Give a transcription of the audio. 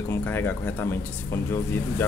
Como carregar corretamente esse fone de ouvido de